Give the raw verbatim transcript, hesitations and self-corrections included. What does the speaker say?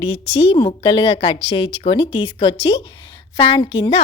ఇచ్చి ముక్కలుగా కట్ చేయించుకొని తీసుకొచ్చి ఫ్యాన్ కింద.